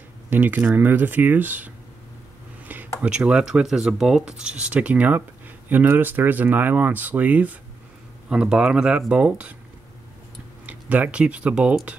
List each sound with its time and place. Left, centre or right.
0.3 s speech: right
2.6 s a sound: right
3.0 s speech: centre
10.7 s speech: centre